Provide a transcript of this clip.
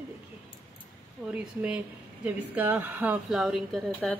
देखिए, और इसमें जब इसका फ्लावरिंग का रहता है।